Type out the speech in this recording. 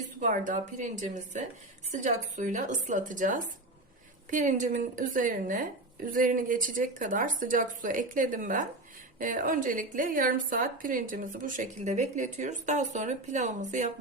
Su bardağı pirincimizi sıcak suyla ıslatacağız. Pirincimin üzerine geçecek kadar sıcak su ekledim ben. Öncelikle yarım saat pirincimizi bu şekilde bekletiyoruz. Daha sonra pilavımızı yapmaya